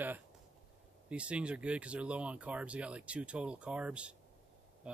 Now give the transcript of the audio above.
These things are good because they're low on carbs. They got like 2 total carbs.